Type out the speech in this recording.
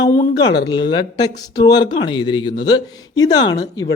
Brown കളറിലുള്ള texture വർക്കാണ് ചെയ്തിരിക്കുന്നത്. ഇതാണ് ഇവിടെ.